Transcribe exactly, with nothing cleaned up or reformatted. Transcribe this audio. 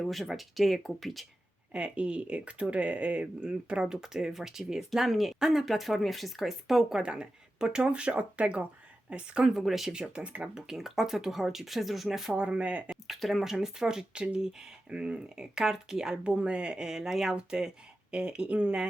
Używać, gdzie je kupić i który produkt właściwie jest dla mnie. A na platformie wszystko jest poukładane. Począwszy od tego, skąd w ogóle się wziął ten scrapbooking, o co tu chodzi, przez różne formy, które możemy stworzyć, czyli kartki, albumy, layouty i inne.